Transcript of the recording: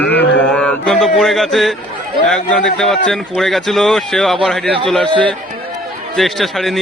একজন তো পড়ে গেছে, একজন দেখতে পাচ্ছেন পড়ে গেছিল, সেও আবার হেঁটে চলে আসছে, চেষ্টা ছাড়েনি।